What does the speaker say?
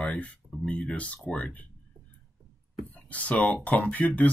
meters squared. So compute this.